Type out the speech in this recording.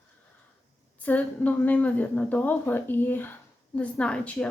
Це, ну, неймовірно довго, і не знаю, чи я